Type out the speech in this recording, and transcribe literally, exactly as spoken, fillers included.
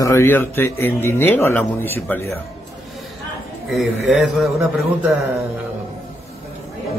Revierte en dinero a la municipalidad. Eh, es una pregunta.